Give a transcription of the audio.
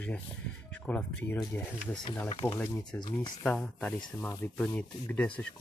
Škola v přírodě. Zde si nale pohlednice z místa, tady se má vyplnit, kde se škola.